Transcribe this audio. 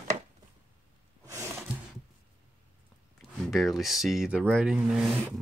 You can barely see the writing there.